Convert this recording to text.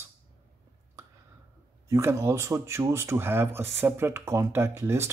You can also choose to have a separate contact list.